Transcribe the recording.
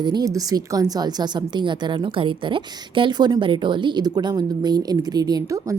ಇದು sweet corn salsa something ಆ ಥರನೂ ಕರೀತಾರೆ. ಕ್ಯಾಲಿಫೋರ್ನಿಯಾ ಬರಿಟೋ ಅಲ್ಲಿ ಇದು ಕೂಡ ಒಂದು ಮೇನ್ ಇಂಗ್ರೀಡಿಯೆಂಟು. ಒಂದು.